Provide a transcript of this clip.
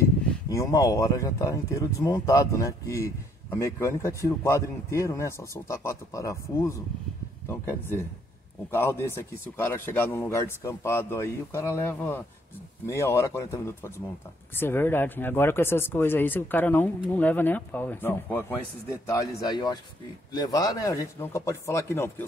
Em uma hora já tá inteiro desmontado, né? Que a mecânica tira o quadro inteiro, né? Só soltar 4 parafusos. Então, quer dizer, um carro desse aqui, se o cara chegar num lugar descampado aí, o cara leva meia hora, 40 minutos para desmontar. Isso é verdade. Agora com essas coisas aí, o cara não leva nem a pau, velho. Não, com esses detalhes aí, eu acho que levar, né? A gente nunca pode falar que não, porque